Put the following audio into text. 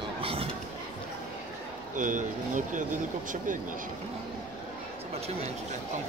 No kiedy tylko przebiegnie się. Zobaczymy jeszcze.